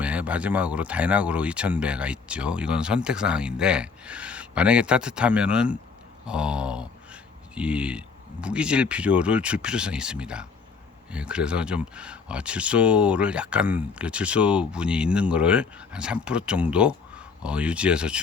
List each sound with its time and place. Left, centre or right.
0.0 s speech: centre